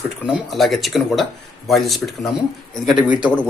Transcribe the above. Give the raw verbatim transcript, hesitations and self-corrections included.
పెట్టుకున్నాము. అలాగే చికెన్ కూడా బాయిల్ చేసి పెట్టుకున్నాము. ఎందుకంటే వీటితో కూడా.